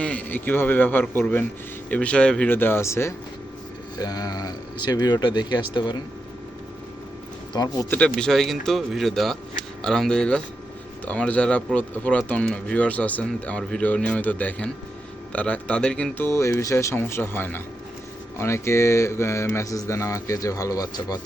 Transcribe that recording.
কীভাবে ব্যবহার করবেন এ বিষয়ে ভিডিও দেওয়া আছে, সে ভিডিওটা দেখে আসতে পারেন। তোমার প্রত্যেকটা বিষয়ে কিন্তু ভিডিও দেওয়া আলহামদুলিল্লাহ। তো আমার যারা পুরাতন ভিউয়ার্স আছেন, আমার ভিডিও নিয়মিত দেখেন, তাদের কিন্তু এ বিষয়ে সমস্যা হয় না। অনেকে মেসেজ দেন আমাকে যে ভালো বাচ্চা পাচ্ছি।